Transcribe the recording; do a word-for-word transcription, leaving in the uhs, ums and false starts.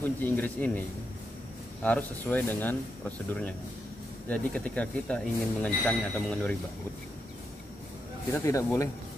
Kunci Inggris ini harus sesuai dengan prosedurnya. Jadi ketika kita ingin mengencangi atau mengendori baut, kita tidak boleh.